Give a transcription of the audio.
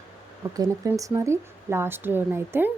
ఓకేనా ఫ్రెండ్స్, మరి లాస్ట్లోనైతే.